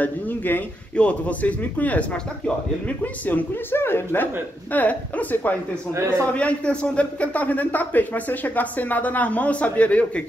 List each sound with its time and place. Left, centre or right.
0.0 s a man's voice: left